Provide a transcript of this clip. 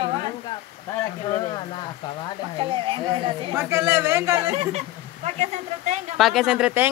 Para que le venga. Para que le venga. Para que se entretenga. Para que se entretenga.